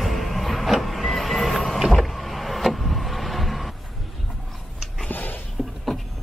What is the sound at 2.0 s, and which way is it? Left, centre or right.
Vehicle, centre.